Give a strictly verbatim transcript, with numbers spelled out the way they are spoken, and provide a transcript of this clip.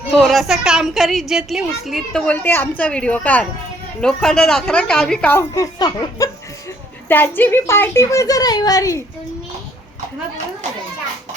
थोडासा काम करीत जेतली उचलीत तर बोलते आमचा व्हिडिओ कार लोकांना दाखवा का आम्ही काम करतो. त्याची बी पार्टी माझं रविवारी.